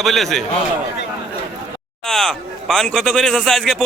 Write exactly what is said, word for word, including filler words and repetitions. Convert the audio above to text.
বলেছে। পান কত করে চাচা আজকে?